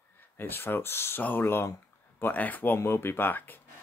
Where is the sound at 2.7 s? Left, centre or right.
Left.